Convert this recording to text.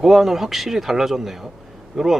그거와는 확실히 달라졌네요. 이런.